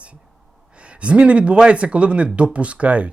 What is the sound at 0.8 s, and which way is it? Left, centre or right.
Speech, right.